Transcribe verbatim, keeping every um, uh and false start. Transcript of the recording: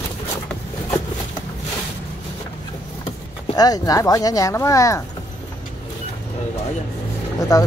Ê, nãy bỏ nhẹ nhàng lắm á. Ừ, bỏ chứ. Từ từ.